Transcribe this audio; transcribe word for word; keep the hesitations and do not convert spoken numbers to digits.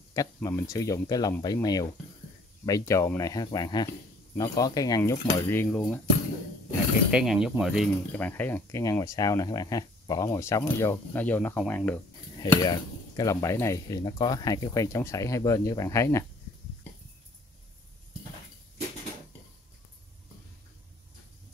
Cách mà mình sử dụng cái lồng bẫy mèo, bẫy chồn này ha các bạn ha, nó có cái ngăn nhốt mồi riêng luôn á. Cái, cái ngăn nhốt mồi riêng các bạn thấy không? Cái ngăn ngoài sau nè các bạn ha, bỏ mồi sống nó vô, nó vô nó không ăn được. Thì cái lồng bẫy này thì nó có hai cái khoen chống sảy hai bên như các bạn thấy nè.